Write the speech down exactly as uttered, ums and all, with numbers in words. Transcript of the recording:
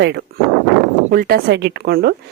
Side ಉಲ್ಟಾ side ಇಟ್ಕೊಂಡು.